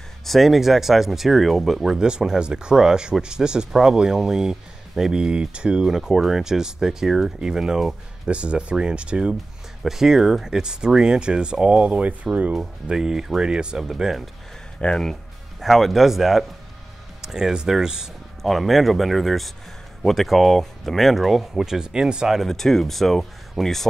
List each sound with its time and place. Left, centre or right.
0.2 s speech: centre
2.0 s speech: centre
9.8 s speech: centre; by 12.3 s right
12.8 s speech: centre
13.8 s speech: centre
14.8 s speech: centre
15.6 s speech: centre
18.4 s speech: centre
22.5 s speech: centre